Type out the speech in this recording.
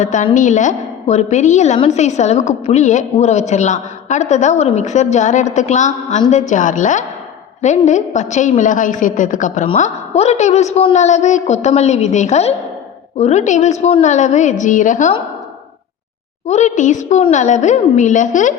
தண்ணியில் ஒரு பெரிய லெமன் சைஸ் அளவுக்கு புளியை ஊற வச்சிடலாம். அடுத்ததாக ஒரு மிக்சர் ஜார் எடுத்துக்கலாம். அந்த ஜாரில் 2 பச்சை மிளகாய் சேர்த்ததுக்கப்புறமா 1 டேபிள் ஸ்பூன் அளவு கொத்தமல்லி விதைகள், 1 டேபிள் ஸ்பூன் அளவு ஜீரகம், 1 டீஸ்பூன் அளவு மிளகு.